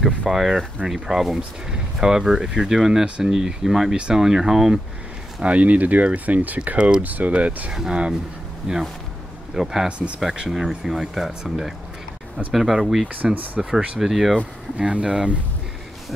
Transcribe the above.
Of fire or any problems. However, if you're doing this and you might be selling your home, you need to do everything to code so that you know, it'll pass inspection and everything like that someday. It's been about a week since the first video, and